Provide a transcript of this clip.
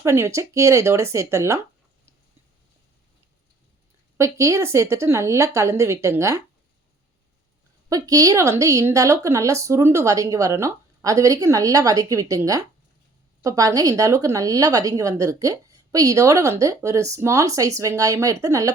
பண்ணி வச்சு கீரை இதோடு சேர்த்துடலாம். இப்போ கீரை சேர்த்துட்டு நல்லா கலந்து விட்டுங்க. இப்போ கீரை வந்து இந்த அளவுக்கு நல்லா சுருண்டு வதங்கி வரணும். அது வரைக்கும் நல்லா வதக்கி விட்டுங்க. இப்போ பாருங்கள், இந்த அளவுக்கு நல்லா வதங்கி வந்திருக்கு. இப்போ இதோடு வந்து ஒரு ஸ்மால் சைஸ் வெங்காயமாக எடுத்து நல்லா